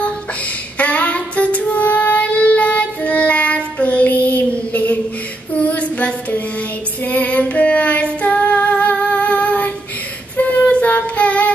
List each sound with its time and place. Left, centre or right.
0.7 s child singing: left
7.1 s female singing: left
10.3 s child singing: left